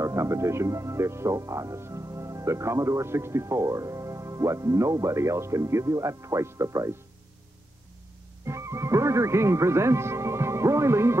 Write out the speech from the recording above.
Our competition, they're so honest. The Commodore 64, what nobody else can give you at twice the price. Burger King presents Broiling.